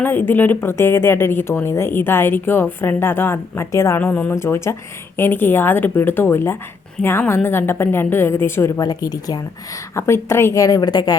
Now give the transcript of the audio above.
ഇതിലൊരു പ്രത്യേകതയായിട്ട് എനിക്ക് തോന്നിയത്. ഇതായിരിക്കുമോ ഫ്രണ്ട് അതോ മറ്റേതാണോ എന്നൊന്നും ചോദിച്ചാൽ എനിക്ക് യാതൊരു പിടുത്തവുമില്ല. ഞാൻ വന്ന് കണ്ടപ്പം രണ്ടും ഏകദേശം ഒരുപോലൊക്കെ ഇരിക്കുകയാണ്. അപ്പോൾ ഇത്രയൊക്കെയാണ് ഇവിടുത്തെ.